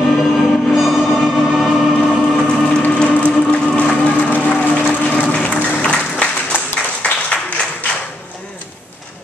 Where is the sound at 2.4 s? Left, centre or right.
Centre.